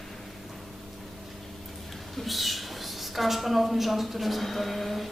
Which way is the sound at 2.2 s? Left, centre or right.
Centre.